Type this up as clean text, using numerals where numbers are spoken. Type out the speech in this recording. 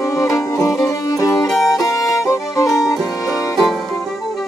(no speech)